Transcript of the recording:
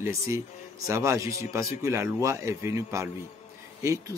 Laisser, ça va agir parce que la loi est venue par lui. Et tout.